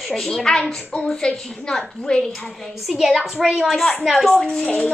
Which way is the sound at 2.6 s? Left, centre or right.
Centre.